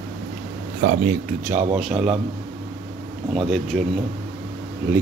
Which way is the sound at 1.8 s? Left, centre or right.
Centre.